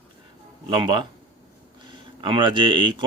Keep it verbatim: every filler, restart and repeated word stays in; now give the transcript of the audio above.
লম্বা। আমরা যে এই।